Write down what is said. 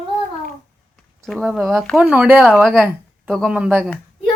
ಚಲೋ ಅದಾವ. ಹಾಕೊಂಡು ನೋಡ್ಯಾರ ಅವಾಗ ತೊಗೊಂಬಂದಾಗ.